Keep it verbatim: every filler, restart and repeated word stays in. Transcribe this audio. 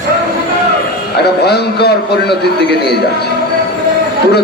একটা ভয়ঙ্কর পরিণতির দিকে নিয়ে যাচ্ছে। পুরো।